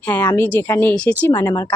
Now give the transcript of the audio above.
হ্যাঁ, আমি যেখানে এসেছি মানে আমার।